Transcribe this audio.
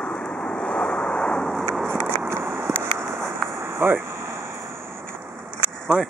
Hi. Hi.